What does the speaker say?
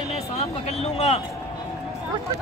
मैं सांप पकड़ लूंगा।